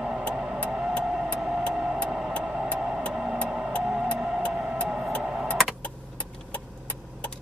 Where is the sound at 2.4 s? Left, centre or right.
Centre.